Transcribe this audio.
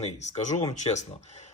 Скажу вам чесно.